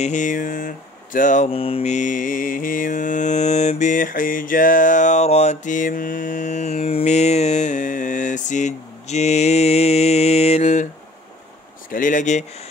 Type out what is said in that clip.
Tarmihim bihijaratin min sijil. Sekali lagi.